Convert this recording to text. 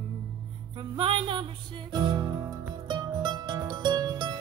From my number 6.